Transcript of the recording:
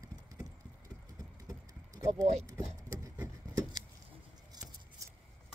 Good boy.